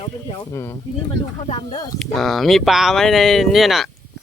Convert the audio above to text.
วเป็นแถว อืม ทีนี้มาดูเขาดำเด้อ มีปลาไหมในเนี่ยน่ะ